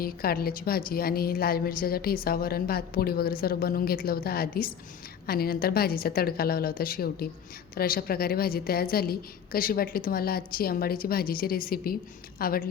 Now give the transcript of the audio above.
कारल्याची भाजी आणि लाल मिरच्याचा ठेचा, वरण भात, पोळी वगैरे सर्व बनवून घेतलं होतं आधीच आणि नंतर भाजीचा तडका लावला होता शेवटी. तर अशा प्रकारे भाजी तयार झाली. कशी वाटली तुम्हाला आजची आंबाडीची भाजीची रेसिपी? आवडली?